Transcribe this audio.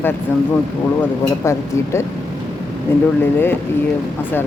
പരത്തുന്നത് നോക്കിക്കോളൂ. അതുപോലെ പരത്തിയിട്ട് ഇതിന്റെ ഉള്ളിൽ ഈ മസാല.